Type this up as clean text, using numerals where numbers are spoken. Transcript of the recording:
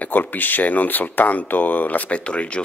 Colpisce non soltanto l'aspetto religioso.